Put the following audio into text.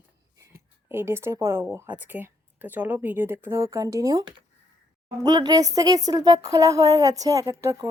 এই ড্রেসটাই পরাবো আজকে। তো চলো ভিডিও দেখতে থাকো কন্টিনিউ। সবগুলো ড্রেস থেকেই সিলপ্যাক খোলা হয়ে গেছে এক একটা করে।